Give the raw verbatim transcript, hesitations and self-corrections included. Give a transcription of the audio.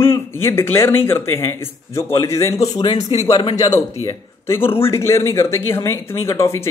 ये डिक्लेयर नहीं करते हैं, इस जो कॉलेजेस है इनको स्टूडेंट्स की रिक्वायरमेंट ज्यादा होती है, तो ये कोई रूल डिक्लेयर नहीं करते कि हमें इतनी कट ऑफ ही चाहिए।